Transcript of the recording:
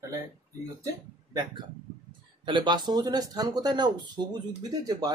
তাহলে এই হচ্ছে ব্যাখ্যা। তাহলে বাষ্পমোচনের স্থান কোথায় না সবুজ উদ্ভিদের যে